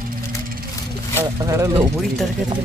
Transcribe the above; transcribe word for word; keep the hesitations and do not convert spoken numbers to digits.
Agarra la bolita.